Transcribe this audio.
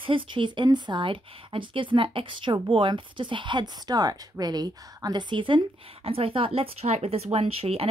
His trees inside and just gives them that extra warmth, just a head start really on the season. And so I thought, let's try it with this one tree. And